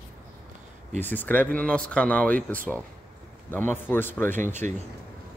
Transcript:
E se inscreve no nosso canal aí, pessoal. Dá uma força pra gente aí.